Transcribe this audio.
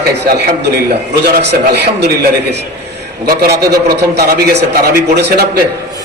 খাইছে, আলহামদুলিল্লাহ। রোজা রাখছেন, আলহামদুলিল্লাহ রেখেছে। গত রাতে তো প্রথম তারাবি গেছে, তারাবি পড়েছেন আপনি?